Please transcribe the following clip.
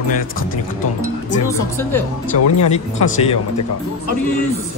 俺のやつ勝手に食っとんの。俺の作戦だよ。じゃあ俺にあり感謝言えよ、お前。てか。ありーす。